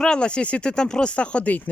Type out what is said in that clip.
Бралась, якщо ти там просто ходить.